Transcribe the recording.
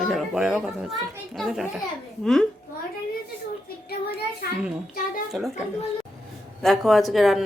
চলো পরে আবার কথা হচ্ছে। আচ্ছা, টাটা। হুম, চলো টাটা। দেখো আজকে রান্না।